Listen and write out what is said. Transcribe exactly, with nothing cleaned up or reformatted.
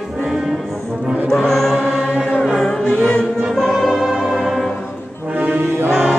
The early in the morning.